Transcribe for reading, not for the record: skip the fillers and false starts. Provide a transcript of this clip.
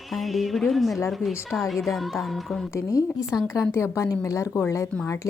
And ಈ video ನಿಮ್ಮೆಲ್ಲರಿಗೂ ಇಷ್ಟ ಆಗಿದೆ ಅಂತ ಅಂದ್ಕೊತೀನಿ. ಈ ಸಂಕ್ರಾಂತಿ ಹಬ್ಬ ನಿಮ್ಮೆಲ್ಲರಿಗೂ ಒಳ್ಳೇದು ಮಾಡಲಿ.